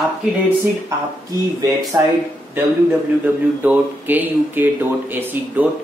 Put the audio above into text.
आपकी date sheet आपकी website www.kuk.ac.